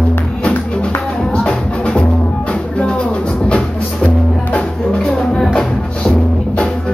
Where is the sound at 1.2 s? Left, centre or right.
Centre.